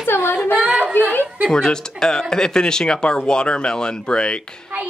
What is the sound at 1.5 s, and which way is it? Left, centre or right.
Speech, centre.